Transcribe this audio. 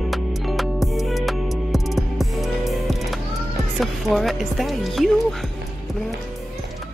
Sephora, is that you?